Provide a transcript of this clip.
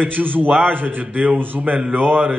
Profetizo o haja de Deus, o melhora.